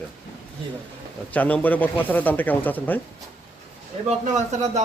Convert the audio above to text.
জি ভাই। 4 নম্বরে বকনা বাচ্চাটার দামটা কেমন চাচ্ছেন ভাই? এই বকনা বাচ্চাটার দাম।